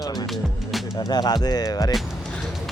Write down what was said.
அது வரை.